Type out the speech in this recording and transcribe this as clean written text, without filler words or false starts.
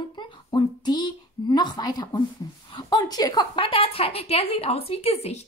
Und die noch weiter unten. Und hier, guckt mal, der Teil, der sieht aus wie Gesicht.